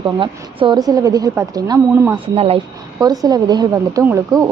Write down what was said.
So ஒரு சில விதைகள் பார்த்துட்டிங்கன்னா 3 மாதம் தான் லைஃப். ஒரு சில விதைகள் வந்துட்டு உங்களுக்கு